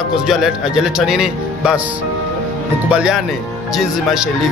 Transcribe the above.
Sijui hajaleta nini, basi mkubaliane jinsi maisha ilivyo.